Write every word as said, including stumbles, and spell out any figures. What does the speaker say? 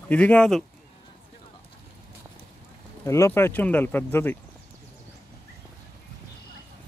ఇది కాదు, yellow patch ఉండాలి పెద్దది.